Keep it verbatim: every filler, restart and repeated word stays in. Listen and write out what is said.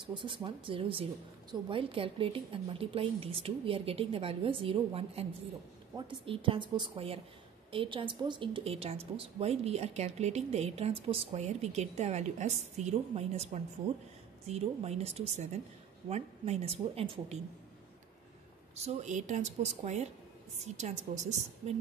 Transpose is one zero zero. So while calculating and multiplying these two, we are getting the value as zero, one and zero. What is A transpose square? A transpose into A transpose. While we are calculating the A transpose square, we get the value as zero, minus one, four, zero, minus two, seven, one, minus four and fourteen. So A transpose square, C transpose is when